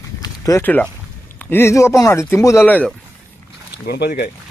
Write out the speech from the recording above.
Taste ಇಲ್ಲ. ಇದು open ಮಾಡಿ ತಿಂಬುದಲ್ಲ ಇದು. ಗಣಪತಿ ಕಾಯಿ.